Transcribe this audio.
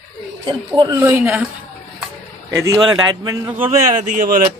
তেল পড়লোই না। এদিকে বলে ডায়েট মেনটেন করবে, আর এদিকে বলে।